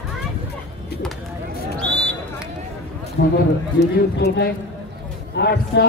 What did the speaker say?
Number yo news 8-7।